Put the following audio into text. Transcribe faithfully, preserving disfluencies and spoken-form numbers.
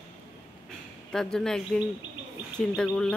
তার জন্য একদিন চিন্তা করলাম।